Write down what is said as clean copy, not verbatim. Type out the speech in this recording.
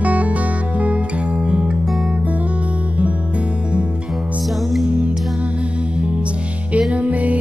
Sometimes it